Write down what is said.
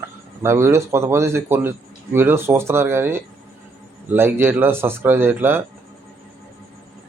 నా వీడియోస్ కొంతమంది కొన్ని వీడియోస్ చూస్తున్నారు కానీ లైక్ చేయట్లా, సబ్స్క్రైబ్ చేయట్లా.